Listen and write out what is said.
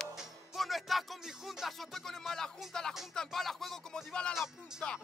Vos no estás con mi junta, yo estoy con el mala junta, la junta en pala, juego como Dybala a la punta.